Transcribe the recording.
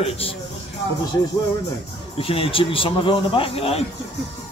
Obviously as well, isn't it? You can hear Jimmy Somerville in the back, you know.